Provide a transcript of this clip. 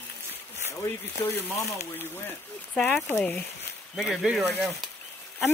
That way you can show your mama where you went. Exactly. Making a video right now. I'm